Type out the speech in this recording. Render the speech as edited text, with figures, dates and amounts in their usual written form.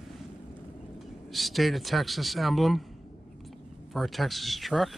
State of Texas emblem for our Texas truck.